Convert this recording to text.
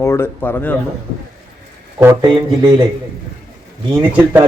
നമ്മളോട് പറഞ്ഞു തന്നു. കോട്ടയം ജില്ലയിലെ മീനച്ചിൽ.